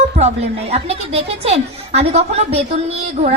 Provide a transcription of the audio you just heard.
Problem নাই। আপনি কি দেখেছেন আমি কখনো বেতন নিয়ে ঘোরা?